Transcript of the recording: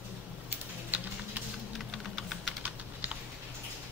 (no speech)